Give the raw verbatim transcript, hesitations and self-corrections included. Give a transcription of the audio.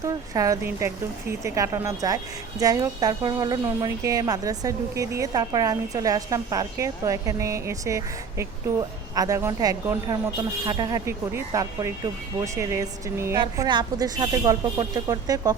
তো সারাদিনটা একদম ফ্রিতে কাটানো যায়। যাই হোক, তারপর হলো নুরমণিকে মাদ্রাসায় ঢুকিয়ে দিয়ে তারপরে আমি চলে আসলাম পার্কে। তো এখানে এসে একটু আধা ঘন্টা এক ঘন্টার মতন হাঁটাহাঁটি করি, তারপর একটু বসে রেস্ট নিয়ে তারপরে আপুদের সাথে গল্প করতে করতে।